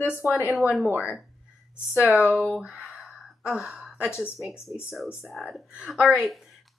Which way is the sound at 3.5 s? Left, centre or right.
Centre.